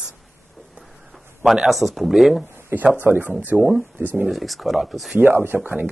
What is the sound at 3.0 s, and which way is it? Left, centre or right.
Speech, right.